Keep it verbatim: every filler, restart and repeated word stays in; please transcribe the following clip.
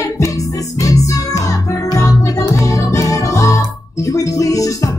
Fix this fixer-upper up with a little bit of love. Can we please just stop?